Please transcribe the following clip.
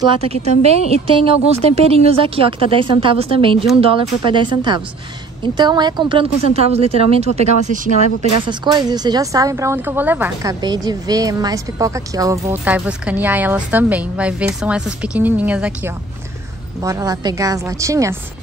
Lata aqui também e tem alguns temperinhos aqui, ó, que tá 10 centavos também. De $1 foi pra 10 centavos. Então é comprando com centavos, literalmente. Vou pegar uma cestinha lá e vou pegar essas coisas e vocês já sabem pra onde que eu vou levar. Acabei de ver mais pipoca aqui, ó. Vou voltar e vou escanear elas também. Vai ver, são essas pequenininhas aqui, ó. Bora lá pegar as latinhas.